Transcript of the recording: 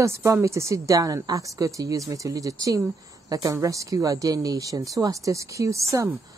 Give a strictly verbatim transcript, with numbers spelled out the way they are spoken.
Spur me to sit down and ask God to use me to lead a team that can rescue our dear nation so as to excuse some.